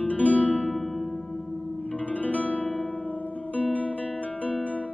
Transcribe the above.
(no speech)